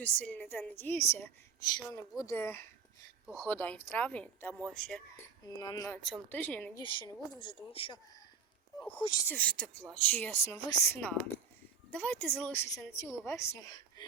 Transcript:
Сильно та надіюся, що не буде похолодань в травні, та може ще на цьому тижні, надіюсь, що не буде вже, тому що, ну, хочеться вже тепла, чесно, весна. Давайте залишимося на цілу весну.